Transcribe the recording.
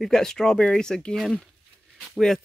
We've got strawberries again with